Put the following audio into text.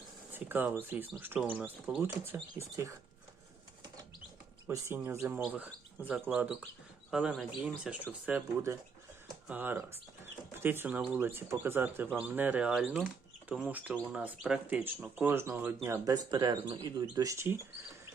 Цікаво, звісно, що у нас вийде із цих осінньо-зимових закладок, але надіємося, що все буде гаразд. Птицю на вулиці показати вам нереально, тому що у нас практично кожного дня безперервно йдуть дощі.